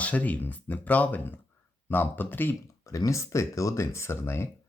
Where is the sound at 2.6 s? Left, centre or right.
Left.